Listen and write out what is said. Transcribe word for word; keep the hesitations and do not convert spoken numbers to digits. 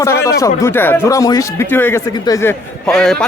টাকা দর্শক, দুইটা জোড়া মহিষ বিক্রি হয়ে গেছে কিন্তু এই যে।